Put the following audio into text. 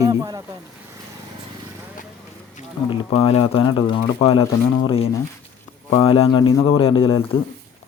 കണ്ടില്ലേ, പാലാത്താനാട്ടത്. നമ്മുടെ പാലാത്താനാണ് പറയുന്നത്. പാലാങ്കണ്ണി എന്നൊക്കെ പറയാറുണ്ട് ചില സ്ഥലത്ത്.